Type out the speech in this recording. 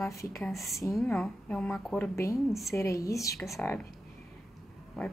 Ela fica assim, ó, é uma cor bem sereística, sabe? Vai.